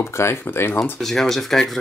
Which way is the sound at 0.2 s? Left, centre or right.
Left.